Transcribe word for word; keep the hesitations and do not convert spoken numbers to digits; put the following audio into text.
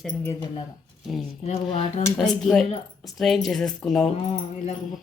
శనగ ఇలాగా ఇలాగ వాటర్ అంతా ఈ గిన్నెలో స్ట్రెయిన్ చేసేసుకున్నావు. ఆ, ఇలాగ.